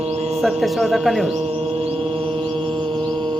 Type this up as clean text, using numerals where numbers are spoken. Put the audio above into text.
Satyashodhak news.